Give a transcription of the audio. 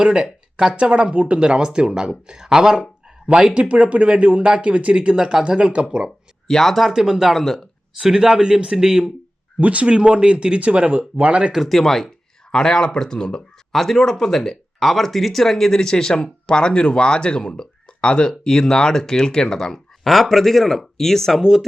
അവരുടെ കച്ചവടം പൂട്ടുന്നൊരവസ്ഥയുണ്ടാകും. അവർ വയറ്റിപ്പിഴപ്പിന് വേണ്ടി ഉണ്ടാക്കി വെച്ചിരിക്കുന്ന കഥകൾക്കപ്പുറം യാഥാർത്ഥ്യം എന്താണെന്ന് സുനിത വില്യംസിന്റെയും ബുച്ച് വിൽമോറിന്റെയും തിരിച്ചുവരവ് വളരെ കൃത്യമായി അടയാളപ്പെടുത്തുന്നുണ്ട്. അതിനോടൊപ്പം തന്നെ അവർ തിരിച്ചിറങ്ങിയതിന് ശേഷം പറഞ്ഞൊരു വാചകമുണ്ട്. അത് ഈ നാട് കേൾക്കേണ്ടതാണ്. ആ പ്രതികരണം ഈ സമൂഹത്തിന്.